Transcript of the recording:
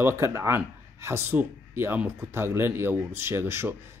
Ka dhacaan xasuuq iyo amar ku taagleen iyo awood sheegasho.